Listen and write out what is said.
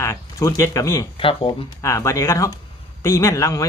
07ก็มี ครับผม บัดนี้ก็เฮาตีแม่นหลังหวย